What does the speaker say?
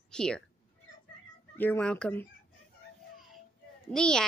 Here. You're welcome. The end.